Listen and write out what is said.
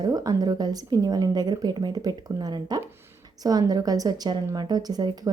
అందరూ కలిసి పిన్ని వాళ్ళ ఇంటి దగ్గర పీఠం అయితే పెట్టుకున్నారంట. సో అందరూ కలిసి వచ్చారనమాట. వచ్చేసరికి.